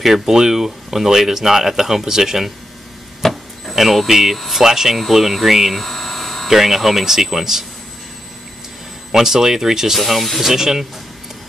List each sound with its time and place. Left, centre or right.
0.0 s speech: centre
3.2 s a sound: centre
3.7 s speech: centre
5.8 s a sound: centre
6.5 s speech: centre
9.1 s speech: centre
9.9 s speech: centre
10.4 s speech: centre